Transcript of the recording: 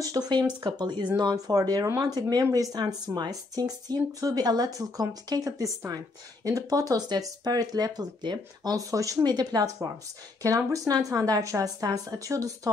The famous couple is known for their romantic memories and smiles, things seem to be a little complicated this time. In the photos that spread rapidly on social media platforms, Kerem Bürsin and Hande Erçel stands at the